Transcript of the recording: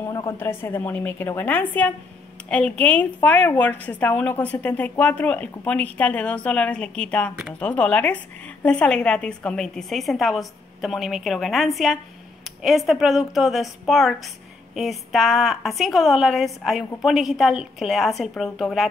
1,13 de Moneymaker o ganancia. El Gain Fireworks está a 1,74. El cupón digital de $2 le quita los $2. Le sale gratis con 26 centavos de Moneymaker o ganancia. Este producto de Sparks está a $5. Hay un cupón digital que le hace el producto gratis.